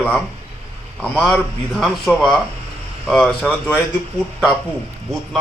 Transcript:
আমার বিধানসভা সেটা জয়দেবপুর টাপু বুথ।